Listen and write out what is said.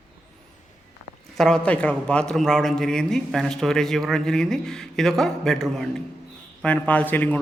తర్వాత ఇక్కడ ఒక బాత్రూమ్ రావడం జరిగింది. పైన స్టోరేజ్ ఇవ్వడం జరిగింది. ఇది ఒక బెడ్రూమ్ అండి. పైన పాల్ సీలింగ్.